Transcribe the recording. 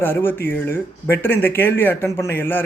67. Better இந்த கேள்வியை attend பண்ண எல்லாருக்கும்.